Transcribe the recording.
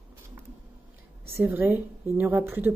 C'est vrai, il n'y aura plus de